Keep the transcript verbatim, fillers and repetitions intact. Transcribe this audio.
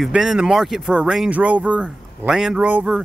You've been in the market for a Range Rover, Land Rover,